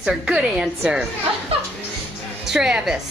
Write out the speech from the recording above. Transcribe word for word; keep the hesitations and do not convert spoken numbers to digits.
Good answer. Travis.